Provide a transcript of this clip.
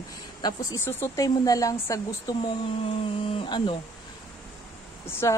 Tapos isusute mo na lang sa gusto mong ano, sa